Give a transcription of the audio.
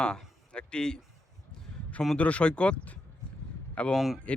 একটি সমুদ্র সৈকত এবং।